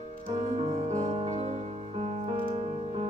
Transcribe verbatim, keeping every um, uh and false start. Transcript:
아무것도.